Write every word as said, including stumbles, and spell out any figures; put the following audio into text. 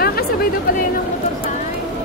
Ah, kasabay daw pala yun ng motor sign.